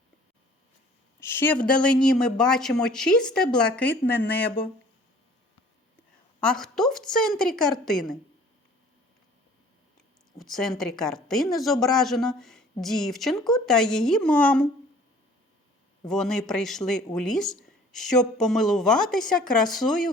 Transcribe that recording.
Ще вдалині ми бачимо чисте блакитне небо. А хто в центрі картини? У центрі картини зображено дівчинку та її маму. Вони прийшли у ліс, щоб помилуватися красою.